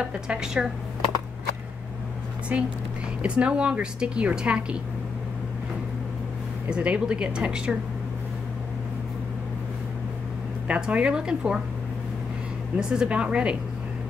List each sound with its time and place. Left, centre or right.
0.0 s speech: centre
2.5 s a woman's voice: right
6.7 s speech: centre
10.7 s speech: right
12.7 s speech: centre